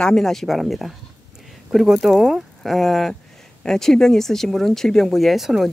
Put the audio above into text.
아멘 하시기 바랍니다. 그리고 또 질병이 있으신 분은 질병부에 손을.